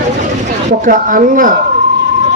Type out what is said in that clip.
ఒక అన్న.